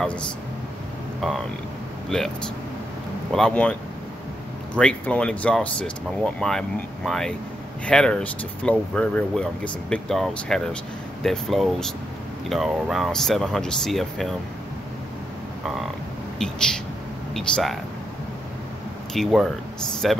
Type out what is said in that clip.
Thousands lift. Well, I want great flowing exhaust system. I want my headers to flow very, very well. I'm getting some BigDogs headers that flows, you know, around 700 CFM each side. Keyword,